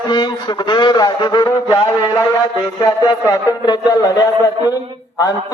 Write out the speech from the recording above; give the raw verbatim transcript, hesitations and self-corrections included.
सिंग, सुखदेव, राजगुरू ज्या वेळेला या देशाच्या स्वातंत्र्याच्या लढ्यासाठी अंतिम.